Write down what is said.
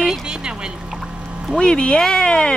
Muy bien.